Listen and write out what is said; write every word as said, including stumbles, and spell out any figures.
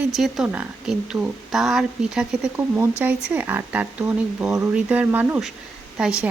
যেত না, কিন্তু তার পিঠা খেতে খুব মন চাইছে, আর তার তো অনেক বড় হৃদয়ের মানুষ, তাই সে।